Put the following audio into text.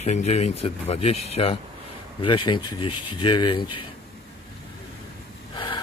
1920, wrzesień 39.